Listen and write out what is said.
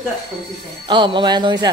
这个东西先。哦，妈妈要弄一下。